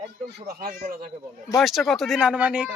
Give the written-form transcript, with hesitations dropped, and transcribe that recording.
একদম ছোট হাঁস গলা যাকে বলে। বয়সটা কতদিন আনুমানিক?